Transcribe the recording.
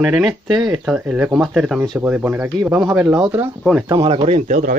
Poner en este, el EcoMaster también se puede poner aquí. Vamos a ver la otra. Conectamos a la corriente otra vez.